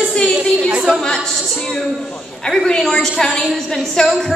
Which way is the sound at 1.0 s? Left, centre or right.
Centre.